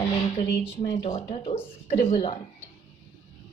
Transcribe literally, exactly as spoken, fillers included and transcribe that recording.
I'll encourage my daughter to scribble on it.